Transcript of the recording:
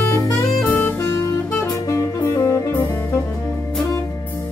(no speech)